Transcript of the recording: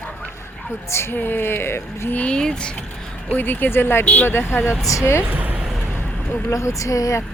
হচ্ছে ব্রিজ, ওইদিকে যে লাইটগুলো দেখা যাচ্ছে ওগুলো হচ্ছে।